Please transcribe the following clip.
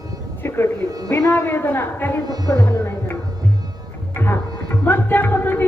चिकटली, बिना वेदना, काही दुःख झालं नाही त्यांना. हा, मग त्या पद्धतीने.